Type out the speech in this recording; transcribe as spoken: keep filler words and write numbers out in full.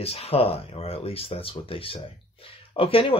Is high, or at least that's what they say. Okay, anyway.